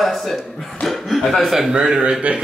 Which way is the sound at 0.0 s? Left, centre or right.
Centre.